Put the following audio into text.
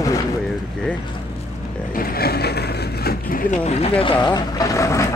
있는 거예요. 이렇게. 예, 이렇게. 깊이는 2m.